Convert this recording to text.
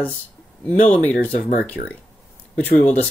Millimeters of mercury, which we will discuss.